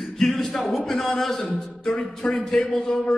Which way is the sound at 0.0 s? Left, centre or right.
Centre.